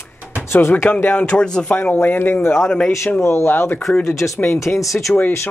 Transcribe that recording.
So as we come down towards the final landing, the automation will allow the crew to just maintain situational